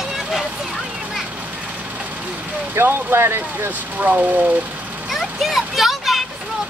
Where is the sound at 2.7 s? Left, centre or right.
Right.